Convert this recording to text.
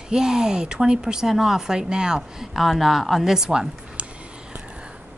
Yay, 20% off right now on this one.